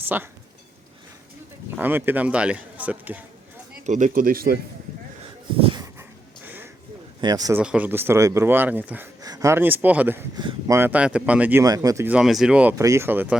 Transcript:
А ми підемо далі. Все-таки туди, куди йшли. Я все заходжу до старої броварні. Та гарні спогади. Пам'ятаєте, пане Діма, як ми тоді з вами зі Львова приїхали, то.